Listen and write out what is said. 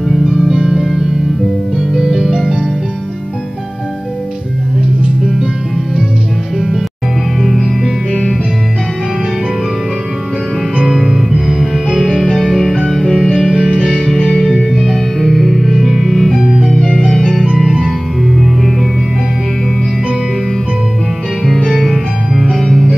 (no speech)